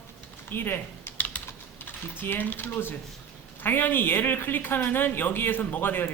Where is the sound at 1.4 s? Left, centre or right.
Left.